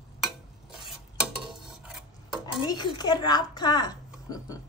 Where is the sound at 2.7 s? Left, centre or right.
Centre.